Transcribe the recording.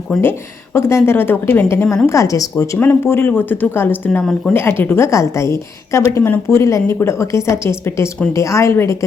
అనుకోండి, ఒకదాని తర్వాత ఒకటి వెంటనే మనం కాల్చేసుకోవచ్చు. మనం పూరీలు ఒత్తుతూ కాలుస్తున్నాం అనుకోండి, అటు ఇటుగా కాలుతాయి. కాబట్టి మనం పూరీలన్నీ కూడా ఒకేసారి చేసి పెట్టేసుకుంటే ఆయిల్ వేడెక్క.